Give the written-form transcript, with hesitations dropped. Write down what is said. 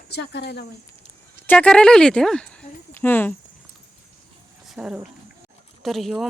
चहा करायला वय. चहा करायला लागली ते. हं सारवलं तर ह्यो.